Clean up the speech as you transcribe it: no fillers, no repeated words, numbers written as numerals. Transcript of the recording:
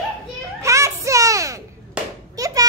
Paxton! Get back.